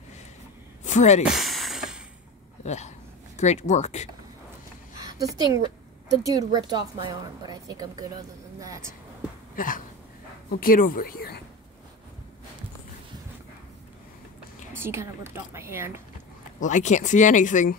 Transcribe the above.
Freddy. Ugh, great work. The dude ripped off my arm, but I think I'm good other than that. Well, get over here. He kind of ripped off my hand. Well, I can't see anything.